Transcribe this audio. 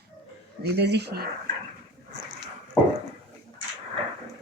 Leadership.